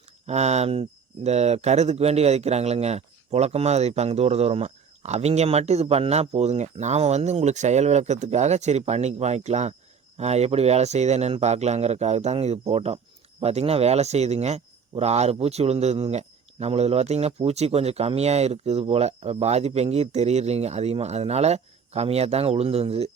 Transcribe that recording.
இந்த கருதுக்கு வேண்டி விதைக்கிறாங்களுங்க, புழக்கமாக விதைப்பாங்க தூர தூரமாக. அவங்க மட்டும் இது பண்ணால் போதுங்க. நாம் வந்து உங்களுக்கு செயல் விளக்கத்துக்காக சரி பண்ணி வாங்கிக்கலாம், எப்படி வேலை செய்யுது என்னென்னு பார்க்கலாங்கிறதுக்காக தாங்க இது போட்டோம். பார்த்திங்கன்னா வேலை செய்யுதுங்க. ஒரு 6 பூச்சி விழுந்துருந்துங்க. நம்மளதில் பார்த்திங்கன்னா பூச்சி கொஞ்சம் கம்மியாக இருக்குது போல், பாதிப்பு எங்கேயும் தெரியலைங்க அதிகமாக. அதனால் கம்மியாக தாங்க விழுந்துருந்தது.